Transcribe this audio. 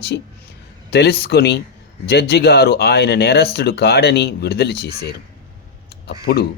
తెలుసుకుని జడ్జిగారు ఆయన నేరస్తుడు కాడని విడుదల చేశారు. అప్పుడు.